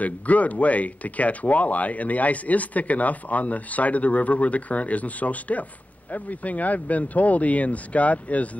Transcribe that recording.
A good way to catch walleye, and the ice is thick enough on the side of the river where the current isn't so stiff. Everything I've been told, Ian Scott, is